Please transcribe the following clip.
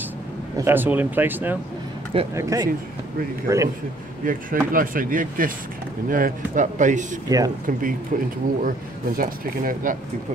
That's all in place now? Yeah. Okay. Ready to go. Brilliant. Obviously, the egg tray, like I say, the egg disc in there, that base can be put into water. When that's taken out, that can be put.